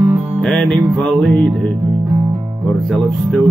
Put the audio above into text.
En invalide, maar zelfs toen.